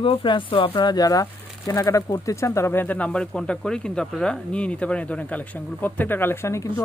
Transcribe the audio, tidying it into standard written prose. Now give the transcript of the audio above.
Friends, তো আপনারা যারা কেনাকাটা করতে চান তারা ভাইয়াদের নাম্বারে কন্ট্যাক্ট করে কিন্তু আপনারা নিয়ে নিতে পারেন এই ধরনের কালেকশনগুলো। প্রত্যেকটা কালেকশানই কিন্তু।